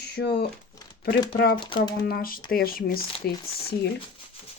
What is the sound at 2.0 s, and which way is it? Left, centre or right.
Speech, left.